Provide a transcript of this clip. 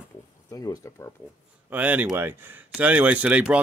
I think it was the purple. Anyway, so they brought.